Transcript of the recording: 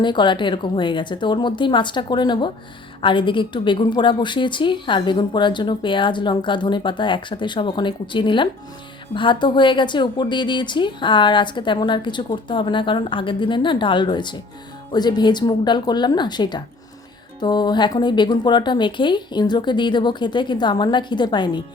কড়াটা এরকম হয়ে গেছে, তো ওর মধ্যেই মাছটা করে নেব। আর এদিকে একটু বেগুন পোড়া বসিয়েছি, আর বেগুন পোড়ার জন্য পেঁয়াজ, লঙ্কা, ধনে পাতা একসাথে সব ওখানে কুচিয়ে নিলাম। ভাতও হয়ে গেছে, উপর দিয়ে দিয়েছি। আর আজকে তেমন আর কিছু করতে হবে না, কারণ আগের দিনের না ডাল রয়েছে, ওই যে ভেজ মুগ ডাল করলাম না সেটা। তো এখন এই বেগুন পোড়াটা মেখেই ইন্দ্রকে দিয়ে দেবো খেতে, কিন্তু আমার না খিদে পায়নি।